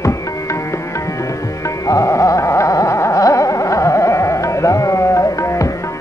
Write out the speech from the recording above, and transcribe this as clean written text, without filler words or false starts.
(no speech)